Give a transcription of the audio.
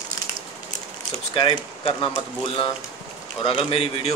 Subscribe करना मत भूलना। और अगर मेरी वीडियो।